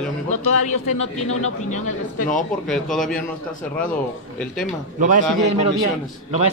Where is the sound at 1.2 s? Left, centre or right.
Left.